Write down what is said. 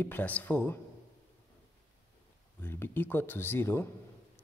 Plus 4 will be equal to 0.